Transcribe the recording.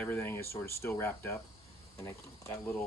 Everything is sort of still wrapped up, and that little